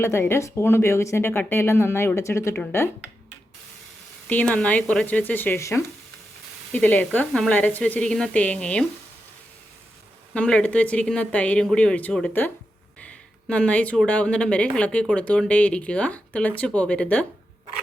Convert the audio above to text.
തൈര് സ്പൂൺ ഉപയോഗിച്ചതിന്റെ കട്ടയെല്ലാം നന്നായി ഉടച്ചെടുത്തിട്ടുണ്ട്. തീ നന്നായി കുറച്ച് വെച്ച ശേഷം ഇതിലേക്ക് നമ്മൾ അരച്ചു വെച്ചിരിക്കുന്ന തേങ്ങയും നമ്മൾ എടുത്തു വെച്ചിരിക്കുന്ന തൈരും കൂടി ഒഴിച്ചു കൊടുത്ത് നന്നായി ചൂടാവുന്നിടം വരെ ഇളക്കി കൊടുത്തുകൊണ്ടേയിരിക്കുക. തിളച്ചു പോവരുത്.